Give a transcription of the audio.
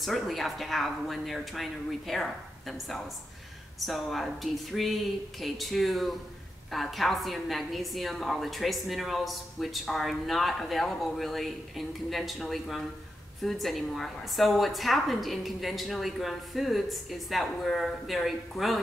Certainly have to have when they're trying to repair themselves. So D3, K2, calcium, magnesium, all the trace minerals, which are not available really in conventionally grown foods anymore. So what's happened in conventionally grown foods is that we're very grown.